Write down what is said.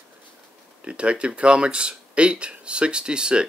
Detective Comics 866.